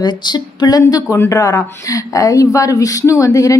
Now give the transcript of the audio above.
வச்சு பிளந்து கொன்றாராம். இவ்வாறு விஷ்ணு வந்து.